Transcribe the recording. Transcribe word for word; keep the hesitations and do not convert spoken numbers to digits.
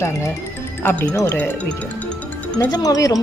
அப்படின்னு ஒரு வீடியோ. நிஜமாவே ரொம்ப.